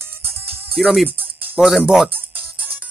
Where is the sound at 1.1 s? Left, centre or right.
Right.